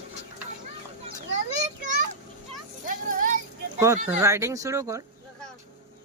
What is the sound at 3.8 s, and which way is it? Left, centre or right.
Speech, centre.